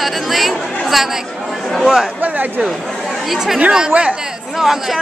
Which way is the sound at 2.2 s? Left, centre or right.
Right.